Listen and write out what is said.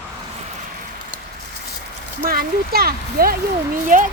หมานอยู่จ้ะ เยอะอยู่มีเยอะ